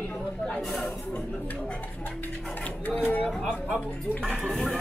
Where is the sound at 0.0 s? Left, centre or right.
Left.